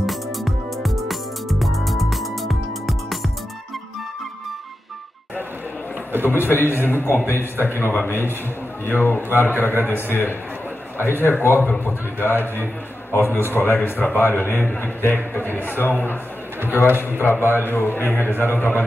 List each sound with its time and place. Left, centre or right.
0.0 s music: centre
6.2 s a man's voice: left
16.8 s a man's voice: right
17.2 s a man's voice: left